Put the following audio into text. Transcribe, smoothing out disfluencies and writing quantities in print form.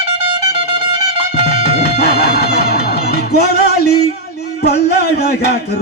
கோடாலி பல்லழகா.